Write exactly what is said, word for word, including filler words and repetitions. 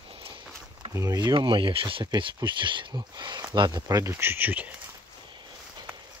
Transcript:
Ну ё-моё, сейчас опять спустишься. Ну ладно, пройду чуть-чуть.